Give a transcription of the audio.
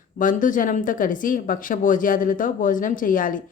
బంధుజనంతో కలిసి భక్ష్యభోజ్యాదులతో భోజనం చేయాలి.